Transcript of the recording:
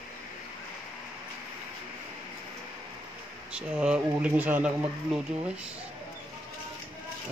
Sa uling sana ako magluto guys.